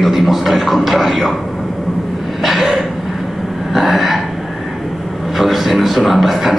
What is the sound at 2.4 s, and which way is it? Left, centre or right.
Speech, centre.